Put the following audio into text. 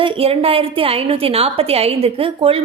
2545க்கு.